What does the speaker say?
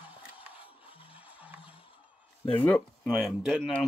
There we go. I am dead now.